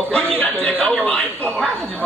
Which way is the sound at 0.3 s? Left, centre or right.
Left.